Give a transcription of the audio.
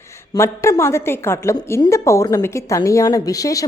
மற்ற மாதத்தை காட்டிலும் இந்த பௌர்ணமிக்கு தனியான விசேஷ.